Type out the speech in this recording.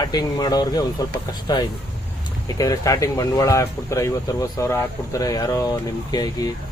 Starting ಮಾಡೋರಿಗೆ ಒಂದು ಸ್ವಲ್ಪ ಕಷ್ಟ ಇದು. ಯಾಕೆಂದರೆ ಸ್ಟಾರ್ಟಿಂಗ್ ಬಂಡವಾಳ ಹಾಕ್ಬಿಡ್ತಾರೆ, 50-60 ಸಾವಿರ ಹಾಕ್ಬಿಡ್ತಾರೆ ಯಾರೋ ನಂಬಿಕೆಯಾಗಿ.